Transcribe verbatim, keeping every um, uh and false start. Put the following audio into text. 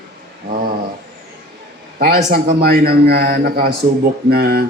Ah. Taas ang kamay ng ah, nakasubok na.